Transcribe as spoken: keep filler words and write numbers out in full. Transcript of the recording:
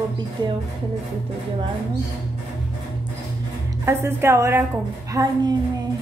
Video que les estoy llevando. Así es que ahora acompáñenme.